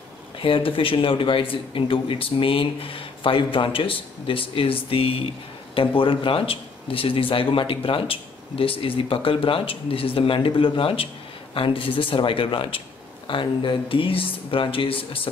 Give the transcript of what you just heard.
Here the facial nerve divides into its main five branches. This is the temporal branch, this is the zygomatic branch, this is the buccal branch, this is the mandibular branch, and this is the cervical branch. And these branches